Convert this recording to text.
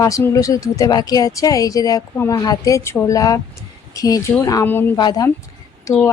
বাসনগুলো শুধু ধুতে বাকি আছে। আর এই যে দেখো আমার হাতে ছোলা, খেজুর, আমন্ড, বাদাম। তো।